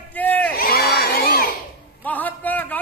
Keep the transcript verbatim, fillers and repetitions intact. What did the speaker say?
Mahatma.